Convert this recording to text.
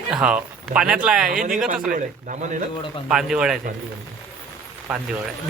हो, पाण्यातला आहे हे, निघतच नाही. धामण आहे ना? पांदिवड आहे ते, पांदिवड आहे.